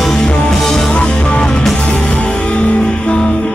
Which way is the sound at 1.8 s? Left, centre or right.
Left.